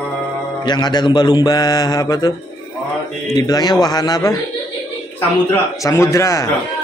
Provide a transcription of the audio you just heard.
Yang ada lumba-lumba apa tuh? Oh, dibilangnya wahana apa? Samudra. Samudra.